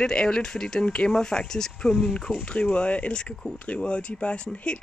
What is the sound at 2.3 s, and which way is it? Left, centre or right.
Speech, left.